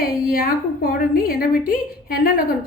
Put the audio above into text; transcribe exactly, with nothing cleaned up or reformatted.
ఈ ఆకు పౌడర్ని ఎండబెట్టి హెన్నలో కలుపుతారు.